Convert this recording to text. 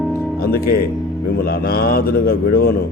అందుకే మిమ్మల్ని అనాథులుగా విడవను.